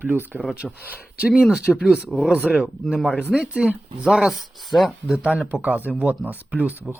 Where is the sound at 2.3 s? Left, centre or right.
Right.